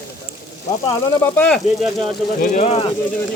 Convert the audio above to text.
બાપા, હાલો ને બાપા. 2 4 6 8 9 10.